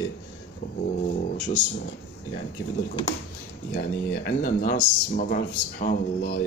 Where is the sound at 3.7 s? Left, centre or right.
Left.